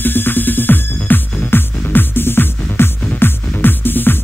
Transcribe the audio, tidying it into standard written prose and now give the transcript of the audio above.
(no speech)